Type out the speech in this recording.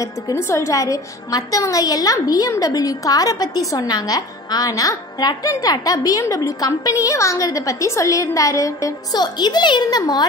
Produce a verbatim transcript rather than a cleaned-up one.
வாங்குறதுக்குன்னு சொல்றாரு. மற்றவங்க எல்லாம் பிஎம்டபிள்யூ காரை பத்தி சொன்னாங்க. ஆனா ரத்தன் டாட்டா பிஎம்டபிள்யூ கம்பெனியே வாங்குறத பத்தி சொல்லியிருந்தாரு. ஸோ இதுல இருந்த மாரல்.